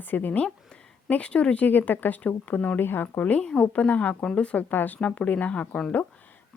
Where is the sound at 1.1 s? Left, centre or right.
Left.